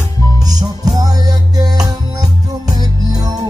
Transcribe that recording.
So try again to make your